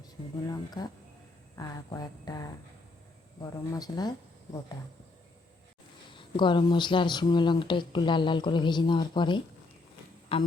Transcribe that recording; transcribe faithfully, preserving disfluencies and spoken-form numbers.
শুকনো লঙ্কা আর কয়েকটা গরম মশলার গোটা। গরম মশলা আর শুকনো লঙ্কাটা একটু লাল লাল করে ভেজে নেওয়ার পরে। আমি।